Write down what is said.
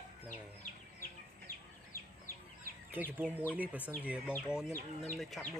ហ្នឹងហើយ។ ចឹងចំពោះមួយនេះបើសិនជាបងប្អូនខ្ញុំនៅចាប់មួយ។